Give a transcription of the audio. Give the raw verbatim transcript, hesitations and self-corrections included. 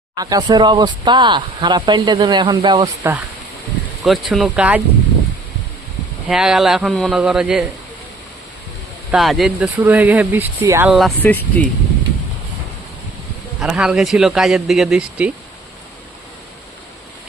আকাশের অবস্থা হারা পাল্টে দেন এখন ব্যবস্থা করছুনু কাজ হ্যাঁ গেল। এখন মনে করো যে তা যে তো শুরু হয়ে গেছে বৃষ্টি, আল্লাহ সৃষ্টি। আর হার গেছিল কাজের দিকে দৃষ্টি।